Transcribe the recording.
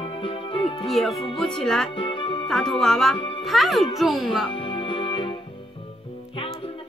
也扶不起来，大头娃娃太重了。